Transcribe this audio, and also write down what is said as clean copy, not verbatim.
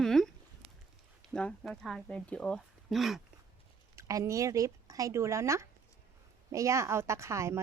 เนาะเราถ่ายวิดีโอ อันนี้ริบให้ดูแล้วนะ แม่ย่าเอาตะข่ายมา